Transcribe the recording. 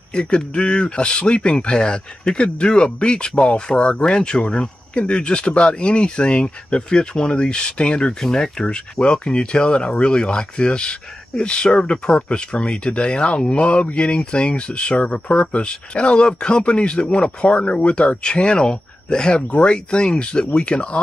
It could do a sleeping pad. It could do a beach ball for our grandchildren. It can do just about anything that fits one of these standard connectors. Well, can you tell that I really like this? It served a purpose for me today, and I love getting things that serve a purpose. And I love companies that want to partner with our channel that have great things that we can